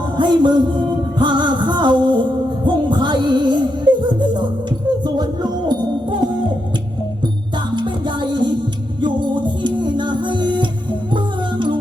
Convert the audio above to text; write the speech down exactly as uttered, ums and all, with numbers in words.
ให้มึงพาเข้า พงไพ ส่วนลูกของกู จะเป็นใหญ่ อยู่ที่ไหน เมืองหล